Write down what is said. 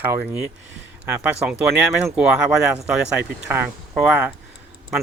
าอย่างนี้ ปลั๊ก2ตัวนี้ไม่ต้องกลัวครับว่าเราจะใส่ผิดทาง เพราะว่า มัน